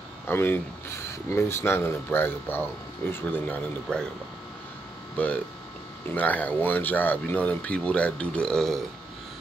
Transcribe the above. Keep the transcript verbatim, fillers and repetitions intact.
I mean, I mean, it's not nothing to brag about. It's really not nothing to brag about. But, I mean, I had one job. You know them people that do the, uh,